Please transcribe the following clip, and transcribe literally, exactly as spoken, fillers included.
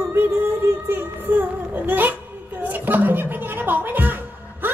ไม่ได้จริงๆค่ะ เอ๊ะชิบหายเนี่ยเป็นยังไงนะบอกไม่ได้